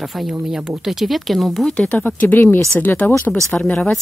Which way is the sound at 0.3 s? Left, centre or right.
Centre.